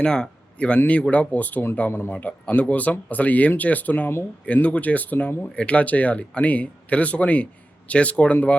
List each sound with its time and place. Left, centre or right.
0.0 s speech: centre
1.9 s a man's voice: left
2.5 s speech: left